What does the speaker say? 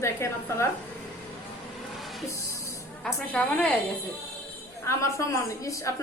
দেখেন আপনারা। আপনার সমান হয়ে গেছে। আমার সমান। ইস, আপনার।